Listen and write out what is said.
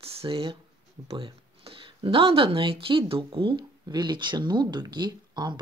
СБ. Надо найти дугу, величину дуги АБ.